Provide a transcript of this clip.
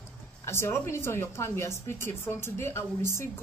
As you're rubbing it on your palm, you are speaking, from today I will receive.